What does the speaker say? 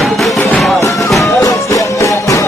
दरवर्षी.